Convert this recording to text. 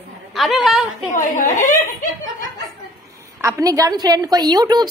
अरे वाह, अपनी गर्लफ्रेंड को यूट्यूब।